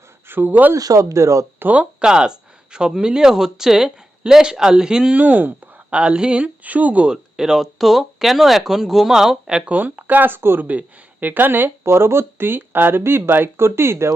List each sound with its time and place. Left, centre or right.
0.3 s speech: right
0.7 s speech: right
1.7 s speech: right
5.1 s speech: right
5.9 s speech: right
7.1 s speech: centre
9.6 s speech: right
10.7 s speech: right
11.8 s speech: right